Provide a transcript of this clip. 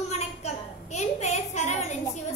வணக்கம். என் பெயர் சரவணன் சிவ.